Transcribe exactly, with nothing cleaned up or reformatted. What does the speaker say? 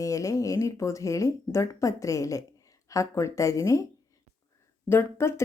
ಎಲೆ ಏನಿರ್ಬೋದು ಹೇಳಿ? ದೊಡ್ಡಪತ್ರೆ ಎಲೆ ಹಾಕ್ಕೊಳ್ತಾ ಇದ್ದೀನಿ. ದೊಡ್ಡಪತ್ರೆ.